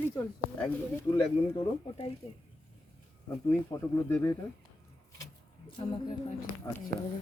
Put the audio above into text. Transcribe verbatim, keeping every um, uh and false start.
একজন তুললে একজনই তোলো। ওটাই তো। কারণ তুমি ফটোগুলো দেবে এটা। আমাকে। আচ্ছা।